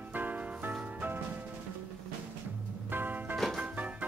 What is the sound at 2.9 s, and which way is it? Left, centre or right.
Music, right.